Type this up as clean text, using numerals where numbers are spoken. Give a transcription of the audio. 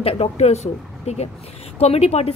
Doctors हो, ठीक है। कम्युनिटी।